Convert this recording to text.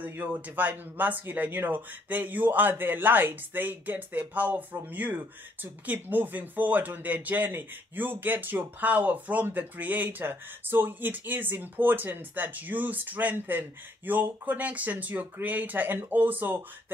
Your divine masculine, you know, you are their light. They get their power from you to keep moving forward on their journey. You get your power from the Creator. So it is important that you strengthen your connection to your Creator and also the